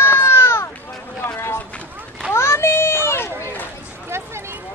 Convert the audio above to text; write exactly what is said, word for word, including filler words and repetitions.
Mommy! Yes, honey.